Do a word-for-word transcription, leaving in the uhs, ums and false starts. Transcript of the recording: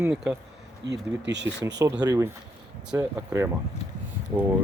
І дві тисячі сімсот гривень це окремо. О,